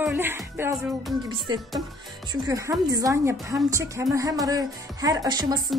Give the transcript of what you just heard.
Böyle biraz yoruldum gibi hissettim. Çünkü hem dizayn yap hem çek hem ara her aşamasında.